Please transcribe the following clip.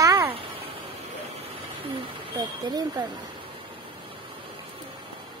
இப்ப தெரியும் பாருங்க.